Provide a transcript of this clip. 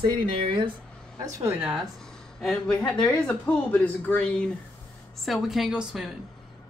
Seating areas. That's really nice. And there is a pool, but it's green, so we can't go swimming.